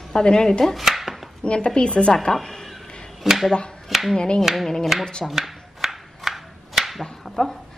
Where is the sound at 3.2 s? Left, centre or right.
Centre.